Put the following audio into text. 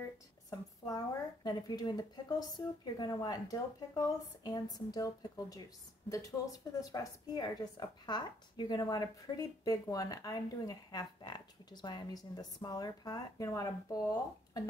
Some flour. Then if you're doing the pickle soup, you're going to want dill pickles and some dill pickle juice. The tools for this recipe are just a pot. You're going to want a pretty big one. I'm doing a half batch, which is why I'm using the smaller pot. You're going to want a bowl, a